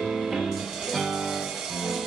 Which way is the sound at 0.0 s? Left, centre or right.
Centre.